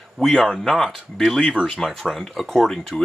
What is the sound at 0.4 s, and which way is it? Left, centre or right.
Speech, centre.